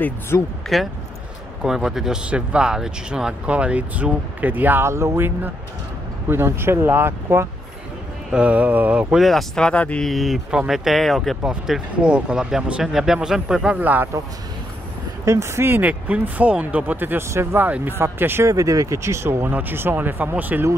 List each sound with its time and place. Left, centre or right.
0.3 s speech: left
1.6 s speech: centre; by 4.8 s right
4.8 s speech: right
8.3 s speech: centre
9.2 s speech: centre
10.0 s speech: centre
13.7 s speech: right
15.2 s speech: right
17.6 s speech: right
18.5 s speech: right